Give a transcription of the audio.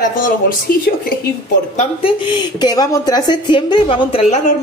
Todos los bolsillos, que es importante, que vamos a entrar a septiembre, vamos a entrar en la normalidad.